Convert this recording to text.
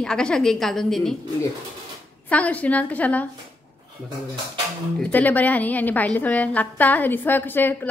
आकाशाक एक घालून दिनी. सांग श्रीनाथ कशाला भितरले बरें आहा न्ही, आनी भायले सगळे लागता दिसोय कशें.